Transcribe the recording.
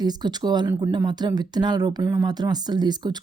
తీసుకొచ్చుకోవాలనుకుంటే మాత్రం విత్తనాల రూపంలో మాత్రం అస్సలు తీసుకొచ్చు.